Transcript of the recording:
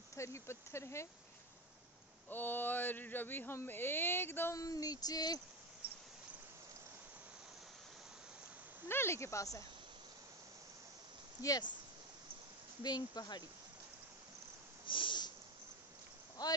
पत्थर ही पत्थर है। और अभी हम एकदम नीचे नाले के पास है। यस, बेंग पहाड़ी। और।